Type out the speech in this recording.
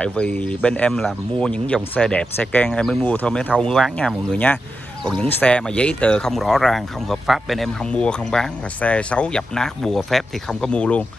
Tại vì bên em là mua những dòng xe đẹp, xe keng em mới mua thôi, mới thâu mới bán nha mọi người nha. Còn những xe mà giấy tờ không rõ ràng, không hợp pháp bên em không mua, không bán. Và xe xấu dập nát bùa phép thì không có mua luôn.